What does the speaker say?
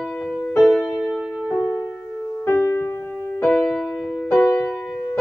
(no speech)